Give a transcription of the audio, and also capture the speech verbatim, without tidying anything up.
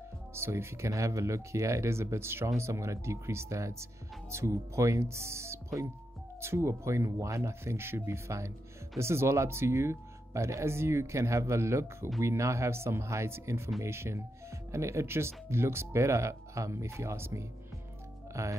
So if you can have a look here, it is a bit strong, so I'm gonna decrease that to point, point two or point one, I think should be fine. This is all up to you, but as you can have a look, we now have some height information, and it, it just looks better, um, if you ask me. Uh,